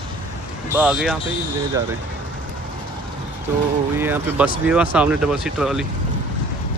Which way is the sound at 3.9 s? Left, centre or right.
Centre.